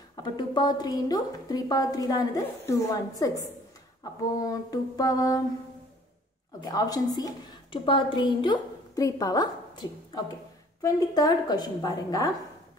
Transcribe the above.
அப்போ 2 power 3 into 3 power 3 தான் என்னது? 216. அப்போது 2 power, okay, option C, 2 power 3 into 3 power 3. Okay, 23rd question பாருங்க.